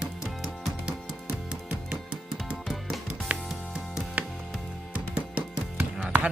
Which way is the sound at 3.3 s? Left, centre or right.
Right.